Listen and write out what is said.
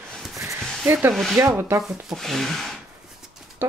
Это вот я вот так вот пакую.